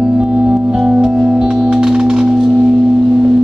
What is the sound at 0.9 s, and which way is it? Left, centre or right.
Music, right.